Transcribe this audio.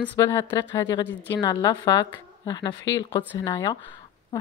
بالنسبة لهاد الطريق هذه غادي تدينا la fac، حنا في حي القدس هنايا.